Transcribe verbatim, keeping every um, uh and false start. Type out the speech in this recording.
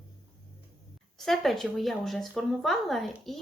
Все печиво я вже сформувала і